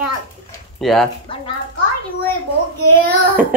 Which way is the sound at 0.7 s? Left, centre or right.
Centre.